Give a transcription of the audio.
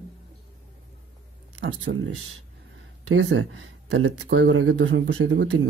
48, ঠিক আছে। তাহলে কয় ঘর আগে দশমিক বসিয়ে দেবো? 3।